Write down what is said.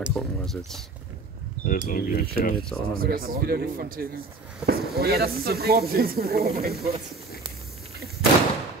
Mal gucken, was jetzt. Das ist auch gleich Wir kennen jetzt auch noch nicht. Das ist wieder eine Fontäne. Oh nee, das ist so ein Korbding. Oh mein Gott.